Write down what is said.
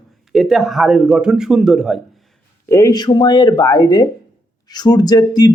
এতে হাড়ের গঠন সুন্দর হয়। এই সময়ের বাইরে সূর্যের তীব্র।